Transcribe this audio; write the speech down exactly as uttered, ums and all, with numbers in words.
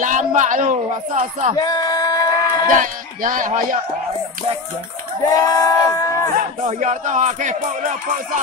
Lambat tu. Asal asal. Ya, ya, ya. Back ya. Ya. Tu, ya tu. Okey, pok lah, pok.